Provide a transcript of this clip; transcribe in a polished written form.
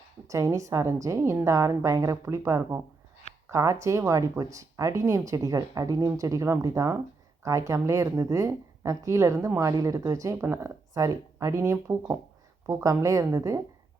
Chinese orange. இந்த orange பயங்கர புளிப்பாக இருக்கும். காய்ச்சே வாடி போச்சு. அடினியம் செடிகளும் அப்படி தான் காய்க்காமலே இருந்தது. நான் கீழே இருந்து மாடியில் எடுத்து வச்சேன். இப்போ நான் சாரி, அடினியம் பூக்கும், பூக்காமலே இருந்தது.